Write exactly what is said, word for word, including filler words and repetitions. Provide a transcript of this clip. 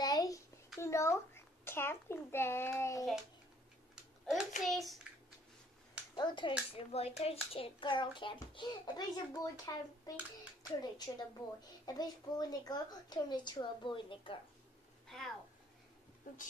Day, you know, camping day. Okay. Oopsies. Don't turn to the boy, turn to the girl camping. If it's a boy camping, turn it to the boy. If it's boy and the girl, turn it to a boy and a girl. How?